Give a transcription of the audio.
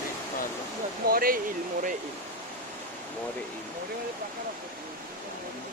Moray eel, moray eel. Moray eel.